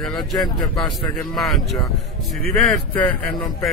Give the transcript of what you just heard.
Che la gente basta che mangia, si diverte e non perde.